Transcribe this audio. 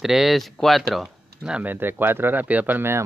3, 4. No, entre 4 rápido palmeamos.